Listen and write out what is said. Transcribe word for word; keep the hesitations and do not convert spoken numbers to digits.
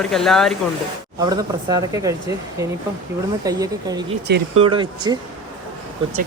എല്ലാവർക്കും ഉണ്ട്. അവിടുന്ന് പ്രസാദമൊക്കെ കഴിച്ച് ഇനിയിപ്പം ഇവിടുന്ന് കൈയൊക്കെ കഴുകി ചെരുപ്പ് ഇവിടെ വെച്ച് ഉച്ചയ്ക്ക്.